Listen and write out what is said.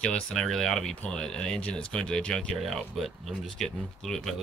And I really ought to be pulling an engine that's going to the junkyard out, but I'm just getting a little bit by